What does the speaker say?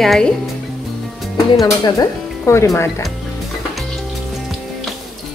ആയി. ഇനി നമുക്കത് കോരി മാറ്റാം.